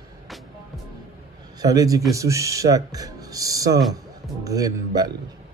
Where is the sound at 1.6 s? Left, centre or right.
Centre.